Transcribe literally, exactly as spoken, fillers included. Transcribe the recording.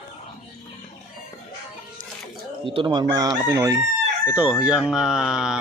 Dito naman mga Kapinoy, ito, yung ah,